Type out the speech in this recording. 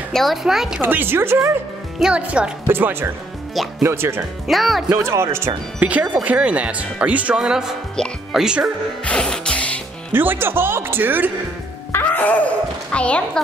No, it's my turn. It's your turn? No, it's yours. It's my turn. Yeah. No, it's your turn. No, it's No, it's Otter's turn. Be careful carrying that. Are you strong enough? Yeah. Are you sure? You're like the Hulk, dude. I am the